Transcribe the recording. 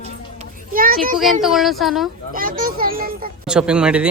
ಚಿಕ್ಕುಗೆ ಏನ್ ತಗೊಳ್ಳೋ ಸಾನು? ಶಾಪಿಂಗ್ ಮಾಡಿದಿ?